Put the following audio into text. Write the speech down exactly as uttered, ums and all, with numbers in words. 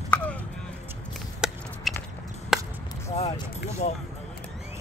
Ah, yeah, your ball.